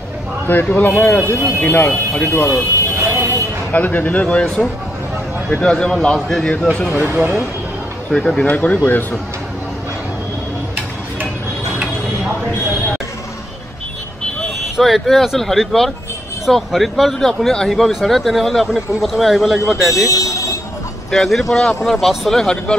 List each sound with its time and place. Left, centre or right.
0.5 s speech: left
2.2 s speech: left
3.0 s a sound: right
3.7 s speech: left; by 6.4 s centre
6.9 s speech: right
7.2 s speech: right
8.1 s speech: centre
14.8 s speech: centre
20.1 s a sound: left
21.1 s speech: centre
21.9 s speech: centre
22.4 s speech: centre